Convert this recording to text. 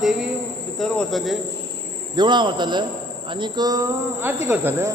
देवी भितर व्हरतले, देवळां व्हरतले आनीक आरती करतले.